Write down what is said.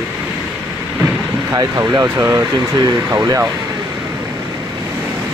开投料车进去投料。